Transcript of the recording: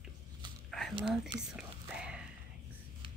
I love these little bags.